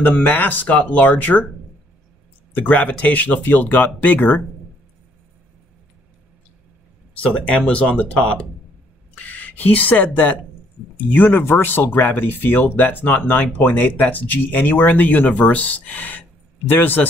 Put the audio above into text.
The mass got larger, the gravitational field got bigger, so the M was on the top. He said that universal gravity field, that's not 9.8, that's G anywhere in the universe. There's a